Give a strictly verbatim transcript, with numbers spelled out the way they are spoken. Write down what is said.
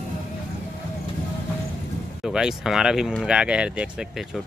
तो गाइस हमारा भी मुनगा आ गया है, देख सकते हैं छोटू।